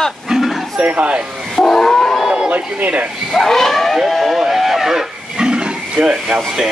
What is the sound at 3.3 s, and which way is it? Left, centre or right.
Speech, centre.